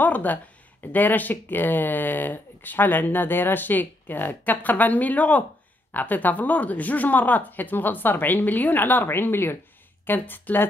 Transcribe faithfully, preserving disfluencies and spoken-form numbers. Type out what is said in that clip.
اللورد دايرة شي آه، شحال عندنا، دايرة شي quatre-vingt mille euros، عطيتها في اللورد جوج مرات حيت مخلصة أربعين مليون على أربعين مليون، كانت.